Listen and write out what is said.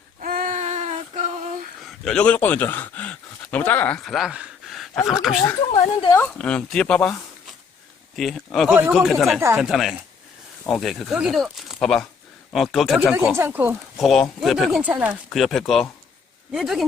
아, 아까워. 여기 조금 괜찮아. 너무 작아. 가자. 자, 아, 여기 갑시다. 엄청 많은데요? 응, 뒤에 봐봐. 뒤에. 어, 그건 요건 괜찮아. 괜찮다. 괜찮아. 오케이. 여기도. 봐봐. 어, 그거 여기도 괜찮고. 괜찮고. 얘도 그거, 그 옆에 거. 괜찮아. 그 옆에 거. 얘도 괜찮아.